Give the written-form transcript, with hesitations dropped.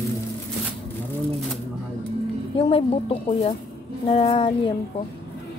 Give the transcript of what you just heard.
Marunong magmahal. Yung may buto, kuya, na liempo.